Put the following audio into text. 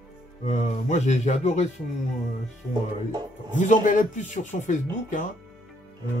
Moi, j'ai adoré son. Vous en verrez plus sur son Facebook, hein.